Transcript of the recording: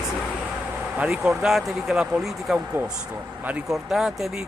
Ma ricordatevi che la politica ha un costo, ma ricordatevi